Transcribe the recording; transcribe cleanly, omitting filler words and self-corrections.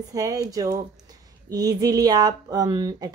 है जो इजीली आप।